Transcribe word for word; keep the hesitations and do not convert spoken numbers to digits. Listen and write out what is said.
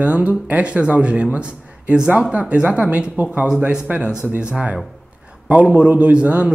Estas algemas exalta, exatamente por causa da esperança de Israel. Paulo morou dois anos.